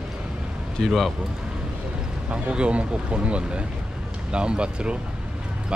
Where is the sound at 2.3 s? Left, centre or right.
Right.